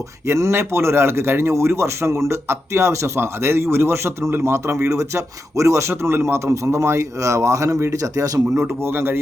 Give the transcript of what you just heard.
എന്നെ പോലെ ഒരാൾക്ക് കഴിഞ്ഞ ഒരു വർഷം കൊണ്ട് അത്യാവശ്യം, അതായത് ഈ ഒരു വർഷത്തിനുള്ളിൽ മാത്രം വീട് വെച്ച, ഒരു വർഷത്തിനുള്ളിൽ മാത്രം സ്വന്തമായി വാഹനം മേടിച്ച് അത്യാവശ്യം മുന്നോട്ട് പോകാൻ കഴിയുന്ന.